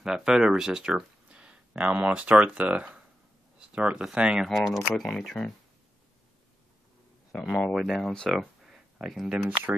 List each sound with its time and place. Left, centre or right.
0.0 s speech: centre
4.5 s speech: centre
7.3 s speech: centre